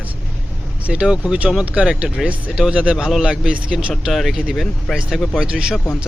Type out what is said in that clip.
সেটাও খুবই চমৎকার একটা ড্রেস, এটাও যাদের ভালো লাগবে স্ক্রিনশটটা রেখে দিবেন। প্রাইস থাকবে 3550।